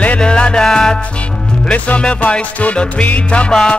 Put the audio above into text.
Little of that. Listen my voice to the tweeter box.